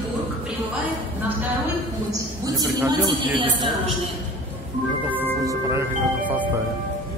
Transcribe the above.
Прибывает на второй путь. Будьте внимательны и осторожны. В этом случае проехать в этом составе.